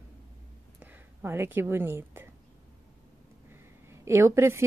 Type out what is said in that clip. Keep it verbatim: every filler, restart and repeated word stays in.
Olha que bonita. Eu prefiro